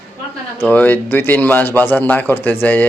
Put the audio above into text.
তো ওই 2-3 মাস বাজার না করতে যাই।